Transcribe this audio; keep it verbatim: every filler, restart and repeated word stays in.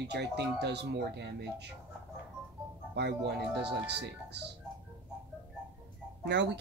I think, does more damage. By one, it does like six. Now we